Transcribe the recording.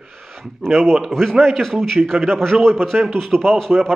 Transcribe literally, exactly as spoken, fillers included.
Вот. Вы знаете случаи, когда пожилой пациент уступал свой аппарат?